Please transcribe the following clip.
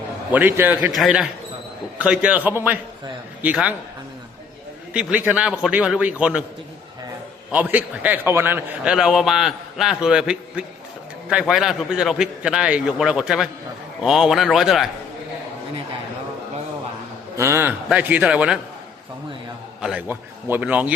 วันนี้เจอเคนชัยนะ เคยเจอเขาบ้างไหม เคยครับ กี่ครั้ง ครั้งหนึ่งครับ ที่พลิกชนะมาคนนี้มาหรือว่าอีกคนหนึ่ง ที่แพ้ อ๋อพลิกแพ้เขาวันนั้น แล้วเรามาล่าสุดเลยพลิกใช่ไฟต์ล่าสุดที่เราพลิกชนะไอ้หยกมรกตใช่ไหมอ๋อวันนั้นร้อยเท่าไหร่ ไม่แน่ใจแล้วร้อยกว่าครับ ได้ฉีดเท่าไหร่วันนั้น 20,000ครับ อะไรวะมวยเป็นรอง